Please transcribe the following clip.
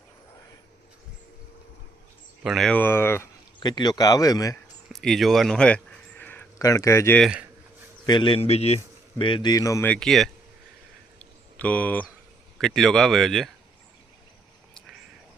પણ એવા કેટલોક આવે મેં એ જોવાનું હે, કારણ કે જે પહેલી ને બીજી બે દીનો મેં કહીએ તો કેટલોક આવે છે.